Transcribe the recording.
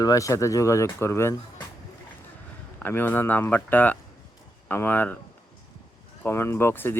ভাইয়ের সাথে যোগাযোগ করবেন। আমি ওনার নাম্বারটা আমার কমেন্ট বক্সে।